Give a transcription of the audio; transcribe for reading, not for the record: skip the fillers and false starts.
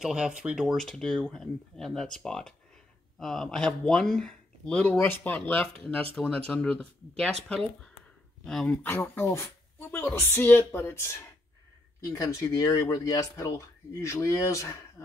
Still have 3 doors to do and that spot. I have one little rust spot left, and that's the one that's under the gas pedal. I don't know if we'll be able to see it, but you can kind of see the area where the gas pedal usually is.